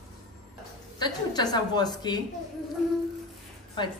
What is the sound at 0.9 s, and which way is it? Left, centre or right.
A woman's voice, centre.